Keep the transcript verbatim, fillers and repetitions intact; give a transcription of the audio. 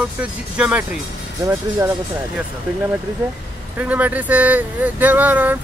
Geometry. Geometry से ज़्यादा question आए थे। Yes, sir. Trigonometry से? ट्रिग्नोमेट्री से there were around.